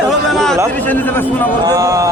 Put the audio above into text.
গরুগুলা।